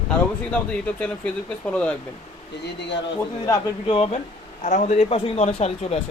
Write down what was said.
আর অবশ্যই কিন্তু আমাদের YouTube channel, Facebook page follow রাখবেন। এই যে এদিকে আরো আছে। প্রতিদিন আপডেট ভিডিও পাবেন। আর আমাদের এই পাশে কিন্তু অনেক শাড়ি চলে আসে।